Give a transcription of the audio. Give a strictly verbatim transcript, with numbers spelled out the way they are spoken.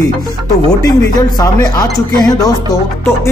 तो voting result सामने आ चुके हैं दोस्तों। तो।